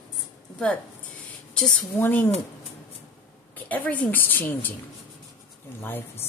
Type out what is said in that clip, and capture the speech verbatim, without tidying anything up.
But just wanting, everything's changing. Your life is